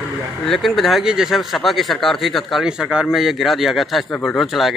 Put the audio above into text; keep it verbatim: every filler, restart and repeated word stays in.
लेकिन विधायक जी, जैसे सपा की सरकार थी, तत्कालीन सरकार में ये गिरा दिया गया था, इस पर बुलडोजर चलाया गया।